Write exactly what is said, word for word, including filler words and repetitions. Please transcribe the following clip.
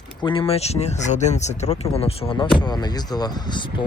По Німеччині за одинадцять років вона всього-навсього наїздила сто.